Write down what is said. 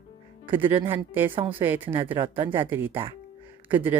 그들은 한때 성소에 드나들었던 자들이다. 그들은